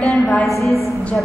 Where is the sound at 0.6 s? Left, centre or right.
Centre.